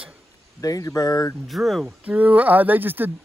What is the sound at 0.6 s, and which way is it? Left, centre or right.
Speech, left.